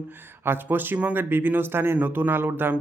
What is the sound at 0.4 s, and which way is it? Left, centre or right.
Speech, right.